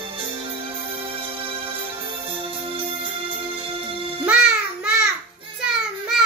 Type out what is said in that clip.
妈妈，怎么？